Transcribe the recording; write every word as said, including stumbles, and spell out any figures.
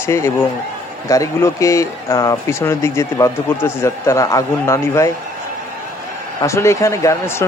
এবং গাড়িগুলোকে পিছনের দিক যেতে বাধ্য করতেছে যাতে তারা আগুন না নিভায়। আসলে এখানে গার্মেন্টস।